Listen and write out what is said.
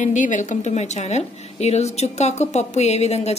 అండి, welcome to my channel. ఈరోజు చుక్కాకు పప్పు ఏ విధంగా